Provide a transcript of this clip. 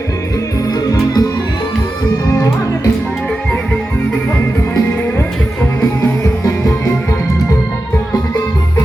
ขอเงินไป ขอเงินไป